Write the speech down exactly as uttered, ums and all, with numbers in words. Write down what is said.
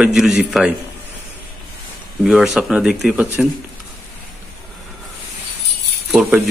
Five zero G five. Viewers, আপনারা দেখতেই পাচ্ছেন ফোর ফাইভ।